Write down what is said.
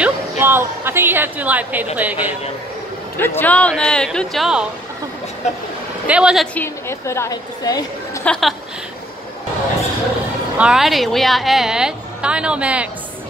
Wow, I think you have to like pay to play again. Good job, man. Good job. That was a team effort, I have to say. Alrighty, we are at Dinomax.